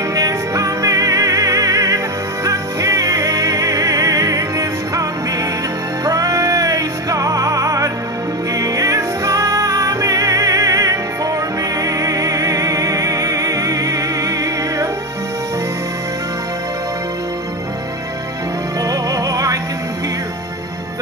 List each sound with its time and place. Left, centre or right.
0.1 s music: right
18.8 s music: right